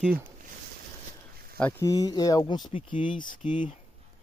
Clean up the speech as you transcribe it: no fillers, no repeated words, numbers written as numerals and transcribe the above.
Aqui é alguns piquis que